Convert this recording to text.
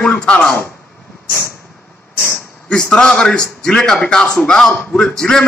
उंगली उठा रहा हूं। इस तरह अगर इस जिले का विकास होगा और पूरे जिले में।